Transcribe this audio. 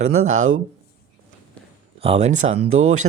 മാറുന്നതാവും. അവൻ സന്തോഷ.